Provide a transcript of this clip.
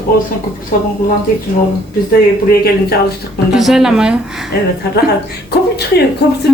Olsun köpük sabun kullandığı için oğlum. Biz de buraya gelince alıştık bundan. Güzel ama ya. Evet, rahat. Köpük çıkıyor. Köpük.